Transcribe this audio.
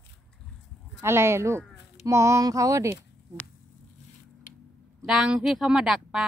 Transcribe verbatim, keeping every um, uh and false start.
อะไรอะลูก มองเขาอะดิ ดังที่เขามาดักปลา